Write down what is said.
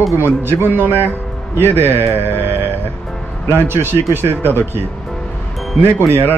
僕も自分のね、家でランチュウ飼育していた時、猫にやら